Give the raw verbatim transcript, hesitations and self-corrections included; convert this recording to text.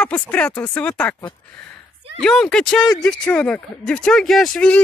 Папа спрятался вот так вот. И он качает девчонок. Девчонки аж.